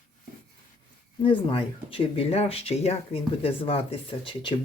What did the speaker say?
Не знаю, чи біляш, чи як він буде зватися, чи.